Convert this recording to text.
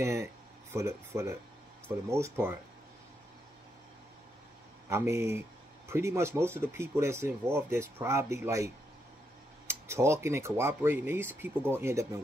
For the most part, I mean, pretty much most of the people that's involved that's probably like talking and cooperating, these people gonna end up in